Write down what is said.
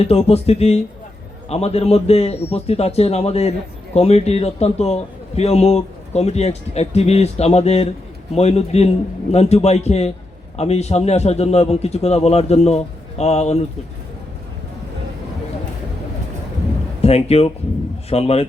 উপস্থিতি, আমাদের মধ্যে উপস্থিত আছেন আমাদের কমিউনিটির অত্যন্ত প্রিয় মুখ, কমিটি অ্যাক্টিভিস্ট আমাদের মঈনুদ্দিন নান্টু ভাইকে আমি সামনে আসার জন্য এবং কিছু কথা বলার জন্য অনুরোধ করছি। Thank you. সম্মানিত।